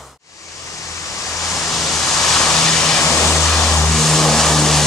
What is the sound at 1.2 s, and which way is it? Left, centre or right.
Waves, left.